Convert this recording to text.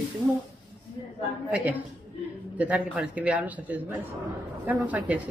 Μου φακές. Τετάρτη και Παρασκευή, άλλως αυτές τις μέρες κάνω φακές.